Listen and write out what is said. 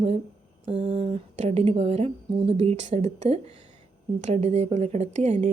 നമ്മൾ ത്രെഡിന് പകരം 3 ബീഡ്സ് എടുത്ത് ത്രെഡ് ഇതേപോലെ കിടത്തി അതിന്റെ.